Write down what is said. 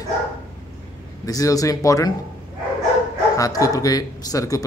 This is also important. हाथ के ऊपर के, सर के ऊपर।